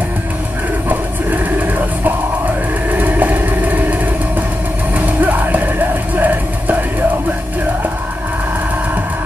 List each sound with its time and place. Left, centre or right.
2.9 s vehicle: right
4.9 s music: right